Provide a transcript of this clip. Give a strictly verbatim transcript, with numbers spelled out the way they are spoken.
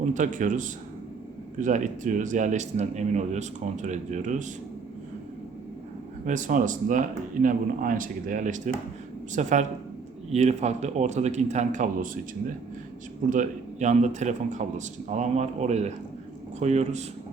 Bunu takıyoruz. Güzel ittiriyoruz. Yerleştiğinden emin oluyoruz. Kontrol ediyoruz. Ve sonrasında yine bunu aynı şekilde yerleştirip bu sefer yeri farklı, ortadaki internet kablosu içinde. Şimdi burada yanında telefon kablosu için alan var. Oraya da koyuyoruz.